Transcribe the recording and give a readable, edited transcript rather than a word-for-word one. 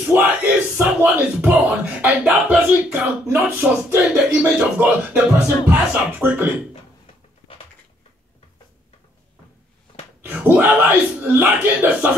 Why if someone is born and that person cannot sustain the image of God, the person passes out quickly. Whoever is lacking the